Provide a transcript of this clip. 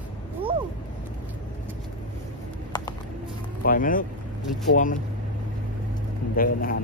ปล่อยไหมลูกมันกลัวมัน เดินหา